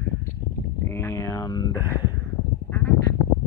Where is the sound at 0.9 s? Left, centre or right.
Left.